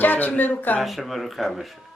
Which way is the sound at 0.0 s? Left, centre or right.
Left.